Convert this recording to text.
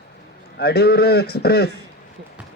Adivare express.